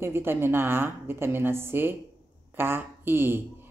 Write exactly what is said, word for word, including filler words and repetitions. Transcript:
Em vitamina A, vitamina C, K e I.